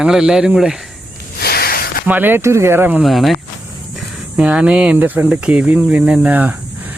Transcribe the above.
ഞങ്ങളെല്ലാവരും കൂടെ മലയാറ്റൂർ കയറാൻ വന്നതാണ്. ഞാൻ, എന്റെ ഫ്രണ്ട് കെവിൻ, പിന്നെ എന്നാ.